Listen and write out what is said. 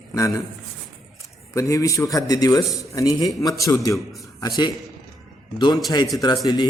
नाणं. पण हे विश्व खाद्य दिवस आणि हे मत्स्य उद्योग असे दोन छायाचित्र असलेली.